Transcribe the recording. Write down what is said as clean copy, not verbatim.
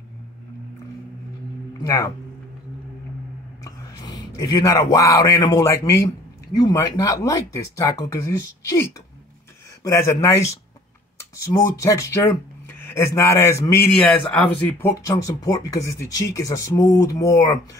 Now, if you're not a wild animal like me, you might not like this taco because it's cheek. But it has a nice, smooth texture. It's not as meaty as, obviously, pork chunks and pork because it's the cheek. It's a smooth, more